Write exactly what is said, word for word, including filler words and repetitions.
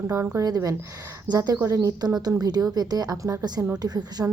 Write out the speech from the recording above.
On করে দেবেন, যাতে করে নিত্য নতুন ভিডিও পেতে আপনার কাছে নোটিফিকেশন।